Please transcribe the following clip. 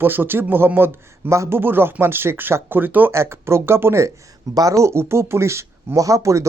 সচিব মোহাম্মদ মাহবুবুর রহমান শেখ স্বাক্ষরিত এক প্রজ্ঞাপনে ১২ উপ পুলিশ মহাপরিদর্শক।